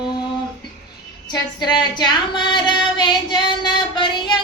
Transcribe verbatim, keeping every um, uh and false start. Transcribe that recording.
ಛತ್ರ ಚಾಮರ ವೇಜನ.